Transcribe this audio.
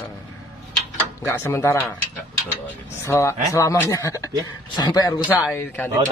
Enggak sementara. Enggak betul lagi. Selamanya. Sampai rusak ganti. Oh.